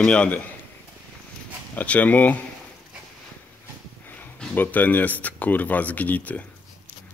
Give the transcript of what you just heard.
Wymiany. A czemu? Bo ten jest kurwa zgnity.